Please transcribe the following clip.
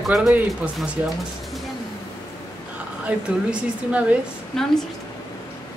Acuerdo y pues nos íbamos. Ya no. Ay, ¿tú lo hiciste una vez? No, no es cierto.